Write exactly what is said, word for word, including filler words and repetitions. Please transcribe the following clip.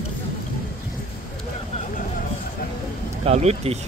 Caluti.